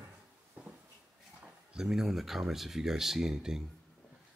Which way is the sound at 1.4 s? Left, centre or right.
Centre.